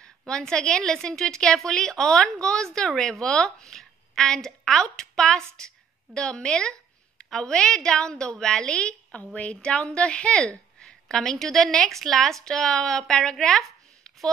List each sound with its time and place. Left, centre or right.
0.3 s a woman's voice: centre
10.8 s a woman's voice: centre